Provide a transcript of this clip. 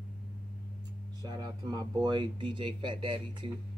Shout out to my boy DJ Fat Daddy too.